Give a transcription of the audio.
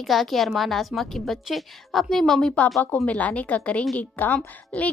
कहा कि अरमान आसमा के बच्चे अपने मम्मी पापा को मिलाने का करेंगे काम।